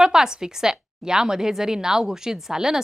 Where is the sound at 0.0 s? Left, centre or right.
Centre.